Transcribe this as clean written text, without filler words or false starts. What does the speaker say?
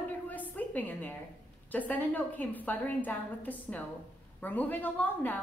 Wonder who is sleeping in there. Just then a note came fluttering down with the snow. We're moving along now.